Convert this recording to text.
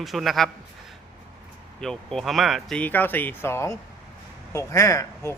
ทุกชุดนะครับ โยโกฮาม่า G94 2 65 6